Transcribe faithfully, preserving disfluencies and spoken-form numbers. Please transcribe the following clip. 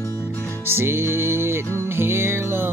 Sitting here.